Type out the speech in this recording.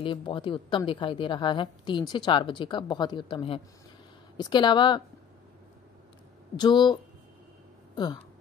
लिए बहुत ही उत्तम दिखाई दे रहा है। 3 से 4 बजे का बहुत ही उत्तम है। इसके अलावा जो